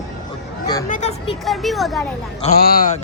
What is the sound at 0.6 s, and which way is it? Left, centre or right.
Speech, centre.